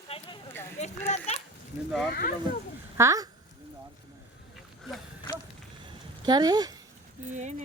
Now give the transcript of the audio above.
ಹಾಂ, ಕ್ಯಾರಿ.